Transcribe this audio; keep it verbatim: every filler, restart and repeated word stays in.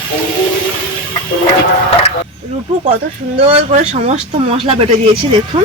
রূপু কত সুন্দর করে সমস্ত মশলা বেটে দিয়েছে দেখুন।